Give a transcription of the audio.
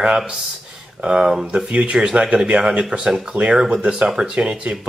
Perhaps the future is not going to be 100% clear with this opportunity.